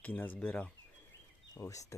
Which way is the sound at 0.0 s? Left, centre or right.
Left.